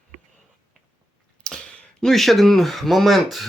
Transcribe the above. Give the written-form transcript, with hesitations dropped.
Ну і ще один момент.